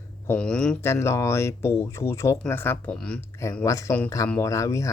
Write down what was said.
ผงจันลอยปู่ชูชกนะครับผมแห่งวัดทรงธรรมวรวิหาร